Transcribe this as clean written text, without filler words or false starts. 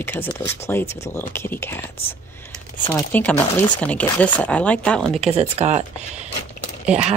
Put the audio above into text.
Because of those plates with the little kitty cats. So I think I'm at least going to get this. I like that one because it has.